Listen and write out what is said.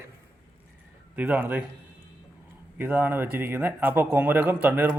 ഇതാണ് വെച്ചിരിക്കുന്നത്. അപ്പോൾ കുമരകം തണ്ണീർ.